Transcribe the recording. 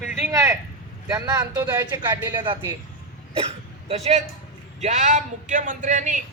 Building आहे त्यांना अंत्योदयाचे card दिले जाते. तसेच ज्या मुख्यमंत्र्यांनी.